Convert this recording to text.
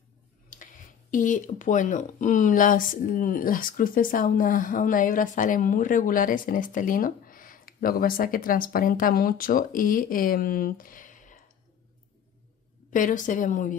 Y bueno, las cruces a una hebra salen muy regulares en este lino. Lo que pasa es que transparenta mucho pero se ve muy bien.